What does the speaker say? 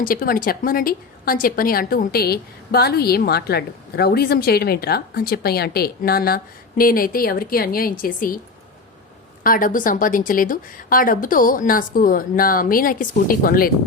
అని చెప్పి వాడిని చెప్పమనండి అని చెప్పని అంటూ ఉంటే బాలు ఏం మాట్లాడు, రౌడీజం చేయడం ఏంట్రా అని చెప్పని అంటే, నాన్న నేనైతే ఎవరికీ అన్యాయం చేసి ఆ డబ్బు సంపాదించలేదు, ఆ డబ్బుతో నా మీనాకి స్కూటీ కొనలేదు.